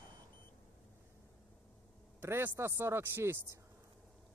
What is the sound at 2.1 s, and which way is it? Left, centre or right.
A man's voice, right.